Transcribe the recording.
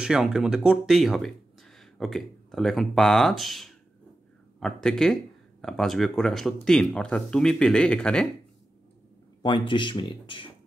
অঙ্কের মধ্যে করতেই হবে। ওকে, তাহলে এখন 5, 8 থেকে 5 বিয়োগ করে আসলো 3, অর্থাৎ তুমি পেলে এখানে 35 মিনিট।